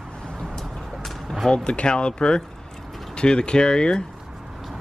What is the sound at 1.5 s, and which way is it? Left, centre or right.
Speech, left.